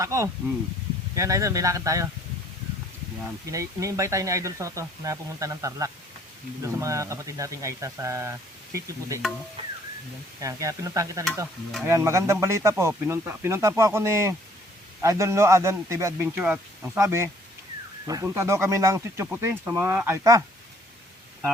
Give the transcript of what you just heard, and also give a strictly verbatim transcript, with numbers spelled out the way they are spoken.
Ako. Mm. Kaya Idol, may lakad tayo. Yan. Pina- Ini-invite tayo ni Idol Sotto na pumunta ng Tarlac. Doon sa mga kapatid nating Aeta sa Sitio Puti. Yan, kaya pinuntahan kita rito. Ayan, magandang balita po. Pinunta, pinunta po ako ni Idol No Adan T V Adventure at ang sabi, pupunta daw kami ng Sitio Puti sa mga Aeta.